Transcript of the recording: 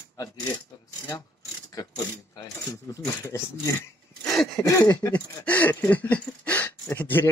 А директора снял, как он метает. Сними.